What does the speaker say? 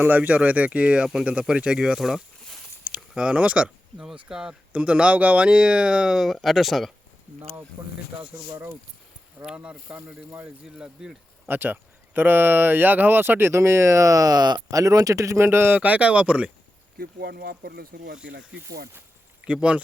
त्यांना विचारूयात की आपण त्यांचा परिचय घेऊया थोडा. नमस्कार. नमस्कार. तुमचं नाव, गाव आणि ॲड्रेस सांगा. नाव पंडित आसुरबा राऊत, राहणार कानडी माळे, जिल्हा बीड. अच्छा, तर या गावासाठी तुम्ही अलिरॉनचे ट्रीटमेंट काय काय वापरले? किपवान वापरलं सुरुवातीला, किपवान. किपॉन.